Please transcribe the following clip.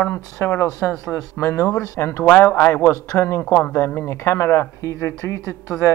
Several senseless maneuvers, and while I was turning on the mini camera, he retreated to the